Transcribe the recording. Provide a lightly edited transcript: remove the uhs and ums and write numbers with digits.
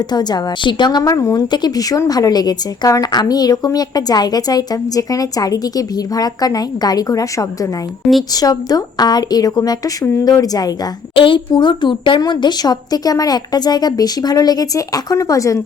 কোথাও যাওয়ার। সিটং আমার মন থেকে ভীষণ ভালো লেগেছে, কারণ আমি এরকমই একটা জায়গা চাইতাম যেখানে চারিদিকে ভিড় ভাড়াক্কা নাই, গাড়ি ঘোড়ার শব্দ নাই, নিঃশব্দ আর এরকম একটা সুন্দর জায়গা। এই পুরো ট্যুরটার মধ্যে সব থেকে আমার একটা জায়গা বেশি ভালো লেগেছে এখনো পর্যন্ত।